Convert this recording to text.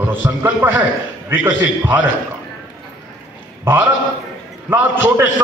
और संकल्प है विकसित भारत का। भारत ना छोटे।